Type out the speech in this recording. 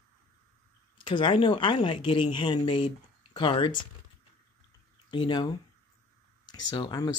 Because I know I like getting handmade cards, you know. So I'm a